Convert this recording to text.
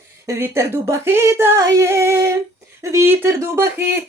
Вітер дуба хитає, вітер дуба хитає.